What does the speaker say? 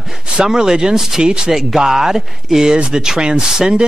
Some religions teach that God is the transcendent